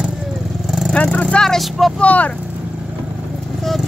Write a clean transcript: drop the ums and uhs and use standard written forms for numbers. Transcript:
Pentru țară și popor!